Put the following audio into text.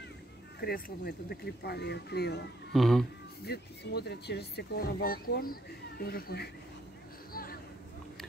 Кресло мы это доклепали, я клеила. Угу. Сидит, смотрит через стекло на балкон и вот такой.